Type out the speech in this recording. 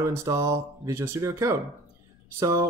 To install Visual Studio Code. So